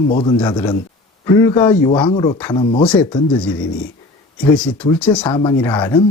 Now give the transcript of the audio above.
모든 자들은 불과 유황으로 타는 못에 던져지리니 이것이 둘째 사망이라 하는